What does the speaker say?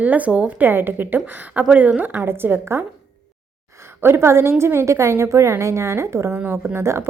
Soft ആയിട്ട് കിട്ടും. അപ്പോൾ ഇതൊന്ന് അടച്ച് വെക്കാം. ഒരു 15 മിനിറ്റ് കഴിഞ്ഞപ്പോഴാണ് ഞാൻ തുറന്ന് നോക്കുന്നത്. അപ്പോൾ